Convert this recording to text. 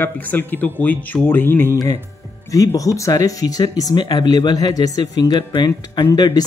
Pixel की तो कोई जोड़ ही नहीं है। भी बहुत सारे फीचर इसमें अवेलेबल है, जैसे फिंगरप्रिंट, अंडर।